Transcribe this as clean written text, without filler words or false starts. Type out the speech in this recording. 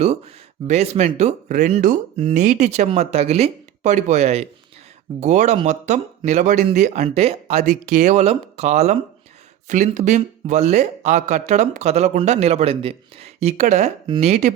Basement రెండు నీటి చెమ్మ తగిలి పడిపోయాయి. గోడ మొత్తం నిలబడింది అంటే అది కేవలం కాలం, ప్లింత్ బీమ్ వల్లే ఆ కట్టడం కదలకుండా నిలబడింది. ఇక్కడ నీటి.